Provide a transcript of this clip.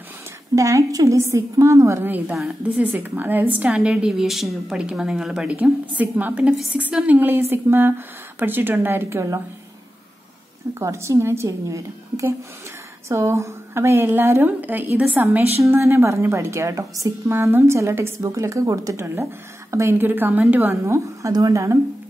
But actually sigma എന്ന് പറഞ്ഞാൽ ഇതാണ്, this is sigma. അതായത് സ്റ്റാൻഡേർഡ് ഡീവിയേഷൻ പഠിക്കുമ്പോൾ നിങ്ങൾ പഠിക്കും സിഗ്മ. പിന്നെ ഫിസിക്സിലും നിങ്ങൾ ഈ സിഗ്മ പഠിച്ചിട്ടുണ്ടായിരിക്കുമല്ലോ. കുറച്ചിങ്ങനെ ചെരിഞ്ഞു വരും. ഓക്കെ, സോ അപ്പോൾ എല്ലാവരും ഇത് സമ്മേഷൻ എന്ന് തന്നെ പറഞ്ഞ് പഠിക്കുക കേട്ടോ. സിഗ്മ എന്നും ചില ടെക്സ്റ്റ് ബുക്കിലൊക്കെ കൊടുത്തിട്ടുണ്ട്. അപ്പോൾ എനിക്കൊരു കമൻറ്റ് വന്നു, അതുകൊണ്ടാണ്.